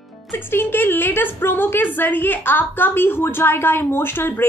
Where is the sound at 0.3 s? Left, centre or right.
Left.